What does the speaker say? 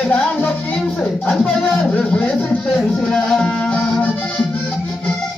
Llegando 15 al taller de resistencia.